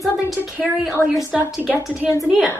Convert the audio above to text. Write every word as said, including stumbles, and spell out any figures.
Something to carry all your stuff to get to Tanzania.